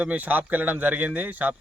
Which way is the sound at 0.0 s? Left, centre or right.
Right.